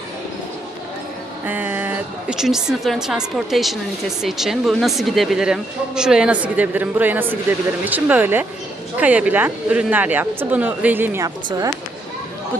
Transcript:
Üçüncü sınıfların transportation ünitesi için bu nasıl gidebilirim, şuraya nasıl gidebilirim, buraya nasıl gidebilirim için böyle kayabilen ürünler yaptı. Bunu velim yaptı. Bu